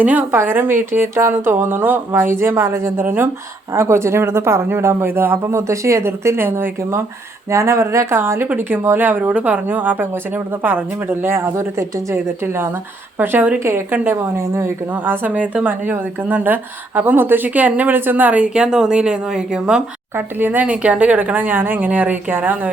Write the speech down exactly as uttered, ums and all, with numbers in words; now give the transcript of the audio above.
ഇതിന് പകരം വീട്ടിയിട്ടാന്ന് തോന്നുന്നു വൈജയും ബാലചന്ദ്രനും ആ കൊച്ചിനെ ഇവിടുന്ന് പറഞ്ഞു വിടാൻ പോയത്. അപ്പം മുത്തശ്ശി എതിർത്തില്ലേ എന്ന് ചോദിക്കുമ്പം ഞാൻ അവരുടെ കാല് പിടിക്കും പോലെ അവരോട് പറഞ്ഞു, ആ പെങ്കൊച്ചിനെ ഇവിടുന്ന് പറഞ്ഞു വിടില്ലേ, അതൊരു തെറ്റും ചെയ്തിട്ടില്ല എന്ന്. പക്ഷെ അവർ കേൾക്കണ്ടേ മോനെ എന്ന് ചോദിക്കണു. ആ സമയത്ത് മനു ചോദിക്കുന്നുണ്ട്, അപ്പം മുത്തശ്ശിക്ക് എന്നെ വിളിച്ചൊന്ന് അറിയിക്കാൻ തോന്നിയില്ലേ എന്ന് ചോദിക്കുമ്പം കട്ടിലിൽ നിന്ന് എണീക്കാണ്ട് കിടക്കണം, ഞാൻ എങ്ങനെ അറിയിക്കാനാന്ന്.